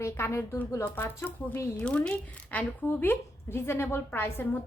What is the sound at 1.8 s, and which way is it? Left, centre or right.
Speech, centre.